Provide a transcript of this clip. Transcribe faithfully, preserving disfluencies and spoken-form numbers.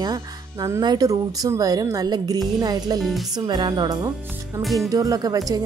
നന്നായിട്ട് റൂട്ട്സും വരും, നല്ല ഗ്രീൻ ആയിട്ടുള്ള ലീവ്സും വരാൻ തുടങ്ങും. നമുക്ക് ഇൻഡോറിലൊക്കെ വെച്ച് കഴിഞ്ഞാൽ.